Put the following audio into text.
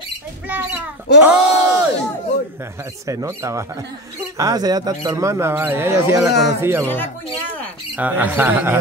Soy plaga. ¡Ay! Se nota, va. Ah, se ya está tu hermana, va. Ella sí ya la conocía, va. La cuñada. Ah.